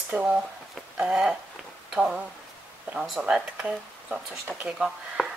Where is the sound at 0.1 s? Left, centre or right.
Right.